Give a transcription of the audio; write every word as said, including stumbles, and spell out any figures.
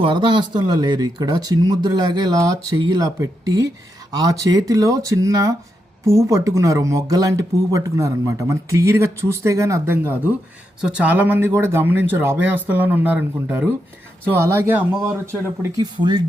వరదహస్తంలో లేరు. ఇక్కడ చిన్ముద్రలాగా ఇలా చెయ్యి ఇలా పెట్టి ఆ చేతిలో చిన్న పువ్వు పట్టుకున్నారు, మొగ్గ లాంటి పువ్వు పట్టుకున్నారు అనమాట. మనకి క్లియర్గా చూస్తే కానీ అర్థం కాదు. సో చాలామంది కూడా గమనించరు, అభయహస్తంలోనే ఉన్నారనుకుంటారు. సో అలాగే అమ్మవారు వచ్చేటప్పటికి ఫుల్.